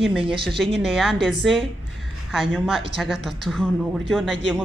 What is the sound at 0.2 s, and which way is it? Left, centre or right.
Speech, centre.